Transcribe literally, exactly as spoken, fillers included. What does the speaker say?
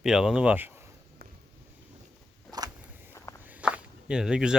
Bir alanı var. Yine de güzel.